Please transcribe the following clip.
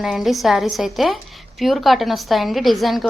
ఉన్నాయండి శారీస్ అయితే. Pure cotton వస్తాయండి. డిజైన్.